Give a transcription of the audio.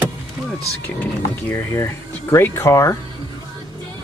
Let's kick it into gear here. It's a great car.